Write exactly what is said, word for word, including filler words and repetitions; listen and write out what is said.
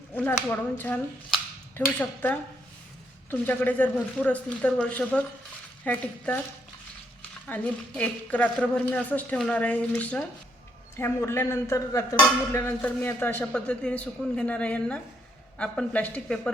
उन्हात वाळवून छान ठेवू शकता. तुमच्याकडे जर भरपूर असतील तर वर्षभर ह्या टिकतात. आणि एक रात्रभर मी असंच ठेवणार आहे हे मिश्रण. ह्या मुरल्यानंतर, रात्रभर मुरल्यानंतर मी आता अशा पद्धतीने सुकून घेणार आहे यांना. आपण प्लॅस्टिक पेपर.